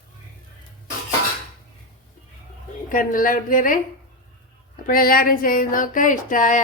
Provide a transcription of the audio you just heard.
കണ്ടല്ലോ കൂട്ടുകാരെ. അപ്പോഴെല്ലാവരും ചെയ്ത് നോക്കുക. ഇഷ്ടമായ.